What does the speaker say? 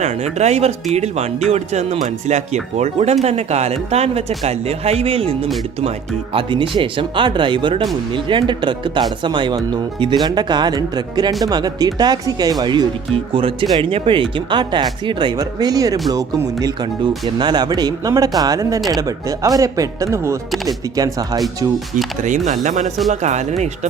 Driver സ്പീഡിൽ വണ്ടി ഓടിച്ചതെന്ന് മനസ്സിലാക്കിയപ്പോൾ ഉടൻ തന്നെ കാലൻ താൻ വെച്ച കല്ല് ഹൈവേയിൽ നിന്നും എടുത്തു മാറ്റി. അതിനുശേഷം ആ ഡ്രൈവറുടെ മുന്നിൽ രണ്ട് ട്രക്ക് തടസ്സമായി വന്നു. ഇത് കണ്ട കാലൻ ട്രക്ക് രണ്ടും അകത്തി ടാക്സിക്കായി വഴിയൊരുക്കി. കുറച്ചു കഴിഞ്ഞപ്പോഴേക്കും ആ ടാക്സി ഡ്രൈവർ വലിയൊരു ബ്ലോക്ക് മുന്നിൽ കണ്ടു. എന്നാൽ അവിടെയും നമ്മുടെ കാലൻ തന്നെ ഇടപെട്ട് അവരെ പെട്ടെന്ന് ഹോസ്പിറ്റലിൽ എത്തിക്കാൻ സഹായിച്ചു. ഇത്രയും നല്ല മനസ്സുള്ള കാലനെ.